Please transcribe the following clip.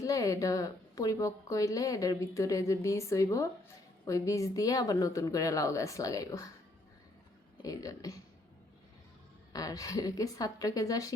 এটা পরিপক্ক হইলে এটার ভিতরে যে বীজ হইব, ওই বীজ দিয়ে আবার নতুন করে লাউ গাছ লাগাইব, এই জন্যে। আর ছাত্রকে যা।